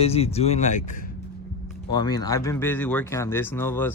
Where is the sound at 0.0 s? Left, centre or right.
Centre.